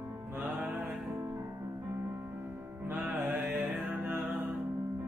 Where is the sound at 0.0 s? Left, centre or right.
Right.